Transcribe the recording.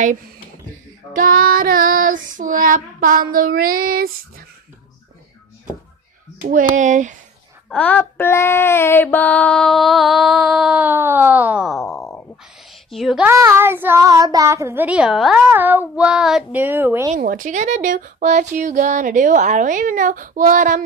Got a slap on the wrist with a play ball. You guys are back in the video. What doing? What you gonna do? What you gonna do? I don't even know what I'm